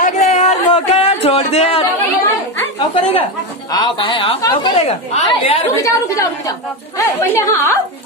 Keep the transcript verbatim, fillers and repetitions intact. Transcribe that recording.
यार मौका यार छोड़ दे यार। आओ करेगा, आओ कहे आओ आओ करेगा। रुक जाओ रुक जाओ रुक जाओ, पहले हाँ आओ।